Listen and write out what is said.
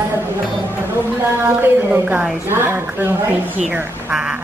Hello guys, we are currently here at